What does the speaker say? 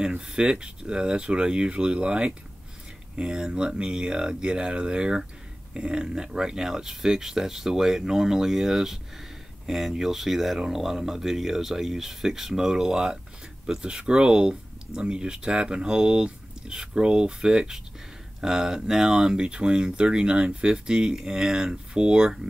And fixed, that's what I usually like. And let me get out of there. And right now it's fixed. That's the way it normally is. And you'll see that on a lot of my videos. I use fixed mode a lot. But the scroll, let me just tap and hold. Scroll fixed. Now I'm between 3950 and 4.